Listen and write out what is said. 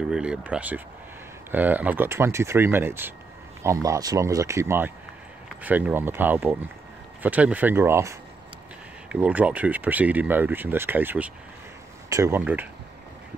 Really impressive. And I've got 23 minutes on that, so long as I keep my finger on the power button. If I take my finger off, it will drop to its preceding mode, which in this case was 200.